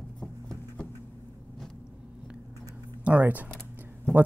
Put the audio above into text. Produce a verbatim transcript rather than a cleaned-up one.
All right, let's